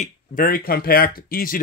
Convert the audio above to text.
Very compact, easy to